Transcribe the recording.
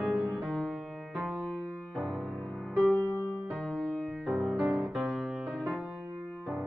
(no speech)